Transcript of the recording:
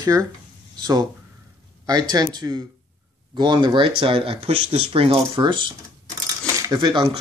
Here. So I tend to go on the right side. I push the spring out first. If it